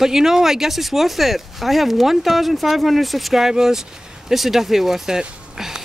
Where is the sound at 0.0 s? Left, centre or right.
Centre.